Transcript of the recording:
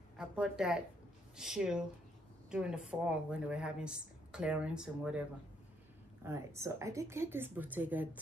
I bought that shoe during the fall when they were having clearance and whatever. All right, so I did get this Bottega